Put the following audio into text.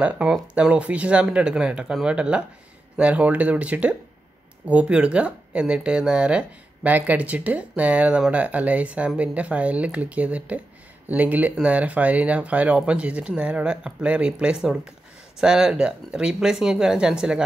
അപ്പോൾ നമ്മൾ ഒഫീഷ്യൽ സാമ്പിന്റെ എടുക്കണം കേട്ടോ, കൺവേർട്ടല്ല. നേരെ ഹോൾഡ് ചെയ്ത് പിടിച്ചിട്ട് കോപ്പി എടുക്കുക. എന്നിട്ട് നേരെ ബാക്ക് അടിച്ചിട്ട് നേരെ നമ്മുടെ അലൈ സാമ്പിന്റെ ഫയലിൽ ക്ലിക്ക് ചെയ്തിട്ട്, അല്ലെങ്കിൽ നേരെ ഫയൽ ഓപ്പൺ ചെയ്തിട്ട് നേരെ അവിടെ അപ്ലൈ റീപ്ലേസ് കൊടുക്കുക. സാധനം ഇടുക. റീപ്ലേസിങ്ങൊക്കെ വരാൻ ചാൻസ് ഇല്ല.